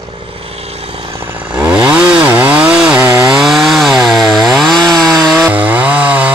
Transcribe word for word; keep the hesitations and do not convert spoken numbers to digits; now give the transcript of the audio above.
(no speech)